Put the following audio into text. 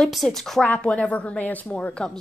Flips its crap whenever Hermaeus Mora comes.